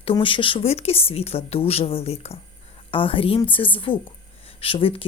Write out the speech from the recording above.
Тому що швидкість світла дуже велика. А грім – це звук. Швидкість